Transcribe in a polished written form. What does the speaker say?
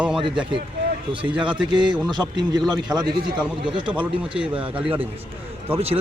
আমাদের দেখে। তো সেই জায়গা থেকে অন্য সব টিম যেগুলো আমি খেলা দেখেছি তার মধ্যে যথেষ্ট ভালো টিম হচ্ছে কালীঘাট এমএস। তবে ছেলে।